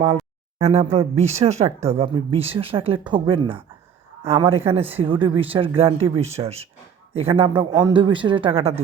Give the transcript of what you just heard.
মাল এখানে আপনার বিশ্বাস রাখতে হবে, আপনি বিশ্বাস রাখলে ঠকবেন না। আমার এখানে সিকিউরিটি বিশ্বাস, গ্যারান্টি বিশ্বাস। এখানে আপনার অন্ধবিশ্বাসের টাকাটা।